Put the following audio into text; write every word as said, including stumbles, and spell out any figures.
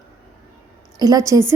ఇలా చేసి.